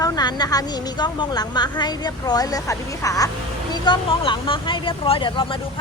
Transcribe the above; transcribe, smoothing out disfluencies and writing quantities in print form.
ท่านั้นนะคะมีกล้องมองหลังมาให้เรียบร้อยเลยค่ะพี่ๆค่ะมีกล้องมองหลังมาให้เรียบร้อยเดี๋ยวเรามาดู